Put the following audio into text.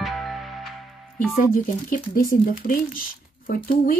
He said you can keep this in the fridge for 2 weeks.